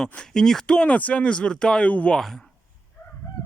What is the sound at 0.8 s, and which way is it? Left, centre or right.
Speech, left.